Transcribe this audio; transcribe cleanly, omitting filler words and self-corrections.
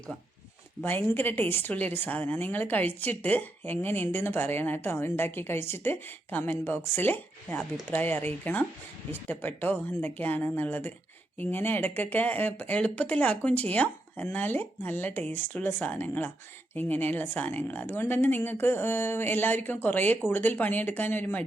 ഭയങ്കര ടേസ്റ്റുള്ളൊരു സാധനമാണ്. നിങ്ങൾ കഴിച്ചിട്ട് എങ്ങനെയുണ്ടെന്ന് പറയണം കേട്ടോ. ഉണ്ടാക്കി കഴിച്ചിട്ട് കമൻറ്റ് ബോക്സിൽ അഭിപ്രായം അറിയിക്കണം, ഇഷ്ടപ്പെട്ടോ എന്തൊക്കെയാണെന്നുള്ളത്. ഇങ്ങനെ ഇടയ്ക്കൊക്കെ എളുപ്പത്തിലാക്കുകയും ചെയ്യാം, എന്നാൽ നല്ല ടേസ്റ്റുള്ള സാധനങ്ങളാണ് ഇങ്ങനെയുള്ള സാധനങ്ങൾ. അതുകൊണ്ട് തന്നെ നിങ്ങൾക്ക് എല്ലാവർക്കും കുറേ കൂടുതൽ പണിയെടുക്കാനൊരു മടി.